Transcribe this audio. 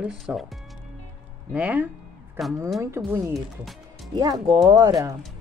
Olha só, né? Fica muito bonito. E agora,